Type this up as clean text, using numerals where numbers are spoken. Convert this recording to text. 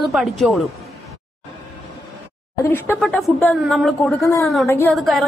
പഠിച്ചോളും. അതിനിഷ്ടപ്പെട്ട ഫുഡ് നമ്മൾ കൊടുക്കുന്നതെന്നുണ്ടെങ്കിൽ അത്.